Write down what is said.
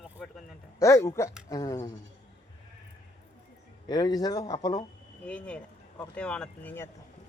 ముక్క పెట్టుకుని తింటాం. ఏ ఉక్క ఏమేం చేశారు అప్పలు? ఏం చేయలే, ఒకటే వాడుతుంది, ఏం చేస్తాం.